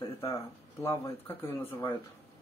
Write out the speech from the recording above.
Это плавает, как ее называют?